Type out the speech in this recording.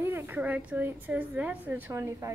Read it correctly, it says that's the 25.